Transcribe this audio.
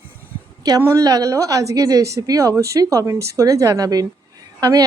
কেমন লাগলো আজকের রেসিপি অবশ্যই কমেন্টস করে জানাবেন। আমি।